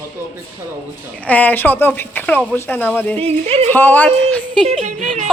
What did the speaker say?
হ্যাঁ, শত অপেক্ষার অবসান আমাদের হওয়ার।